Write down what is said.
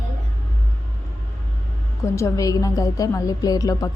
కొంచెం వేగినాక అయితే మళ్ళీ ప్లేట్లో పక్క.